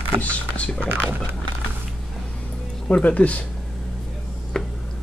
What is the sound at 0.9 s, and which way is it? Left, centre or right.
Speech, right.